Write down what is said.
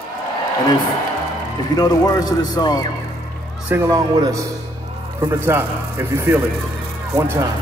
And if you know the words to this song, sing along with us from the top if you feel it. One time.